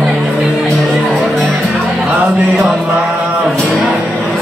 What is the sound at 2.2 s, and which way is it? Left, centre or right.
Music, right.